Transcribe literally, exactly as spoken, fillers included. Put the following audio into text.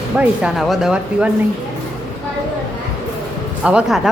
બસ આના હવે દવા જ પીવાની નહીં. હવે ખાધા.